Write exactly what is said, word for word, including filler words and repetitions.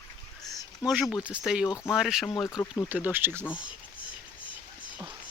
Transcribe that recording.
Може бути, з тієї хмари ще може крупнути дощик знов. О.